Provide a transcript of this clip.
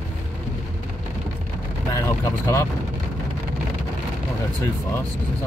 Manhole covers come up. Don't go too fast.